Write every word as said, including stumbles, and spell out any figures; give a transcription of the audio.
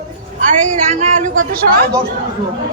আর এই রাঙা আলু কত সব?